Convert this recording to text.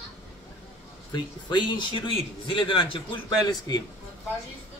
Fă-i înșiruiri, zile de la început și după aia le scriem.